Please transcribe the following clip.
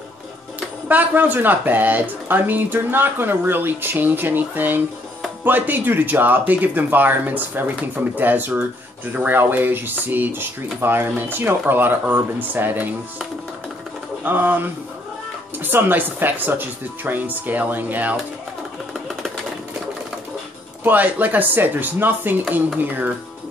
Backgrounds are not bad. I mean, they're not going to really change anything, but they do the job. They give the environments for everything from a desert to the railway, as you see, to street environments, you know, or a lot of urban settings. Some nice effects such as the train scaling out. But like I said, there's nothing in here.